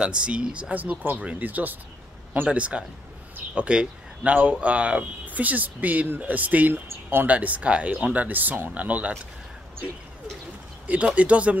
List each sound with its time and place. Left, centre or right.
0.0 s speech: centre
11.1 s speech: centre